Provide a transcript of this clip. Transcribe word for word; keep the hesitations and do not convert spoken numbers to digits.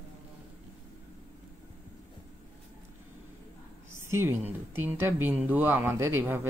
C বিন্দু। তিনটা বিন্দু আমাদের এভাবে।